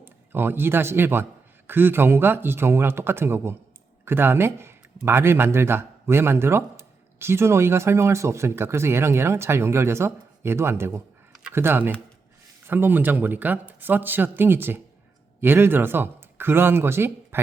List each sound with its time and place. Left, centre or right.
0.0 s speech: right